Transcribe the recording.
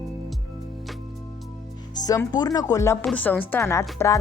संपूर्ण कोल्हापूर संस्थानात.